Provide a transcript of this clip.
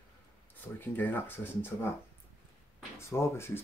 So you can gain access into that. So all this is